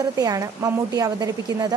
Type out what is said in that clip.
ാണ് മമ്മൂട്ടി അവതരിപ്പിക്കുന്നത്.